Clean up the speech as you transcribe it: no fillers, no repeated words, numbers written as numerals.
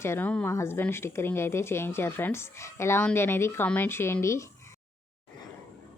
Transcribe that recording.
మా husband stickering అయితే చేయించారు ఫ్రెండ్స్. ఎలా ఉంది అనేది కామెంట్ చేయండి.